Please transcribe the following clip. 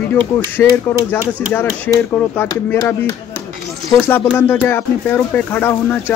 Video को share करो, ज़्यादा से ज़्यादा शेयर करो ताकि मेरा भी हौसला बुलंद हो जाए, अपने पैरों पे खड़ा होना।